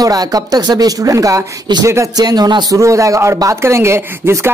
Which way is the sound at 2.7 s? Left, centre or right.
Right.